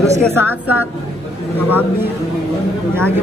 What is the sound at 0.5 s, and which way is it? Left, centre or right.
Speech, left.